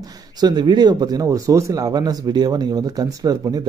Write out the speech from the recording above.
So இந்த வீடியோவை பார்த்தீங்கன்னா ஒரு சோசியல் அவேர்னஸ் வீடியோவாக நீங்கள் வந்து கன்சிடர் பண்ணி.